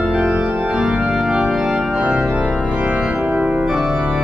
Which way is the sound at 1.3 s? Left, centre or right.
Centre.